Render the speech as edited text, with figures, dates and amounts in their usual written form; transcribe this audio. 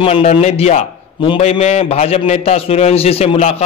मंडल ने दिया। मुंबई में भाजपा नेता सूर्यवंशी से मुलाकात।